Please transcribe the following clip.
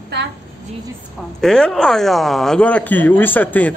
De desconto. Ela, agora aqui, o I70.